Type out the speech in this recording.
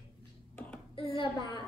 The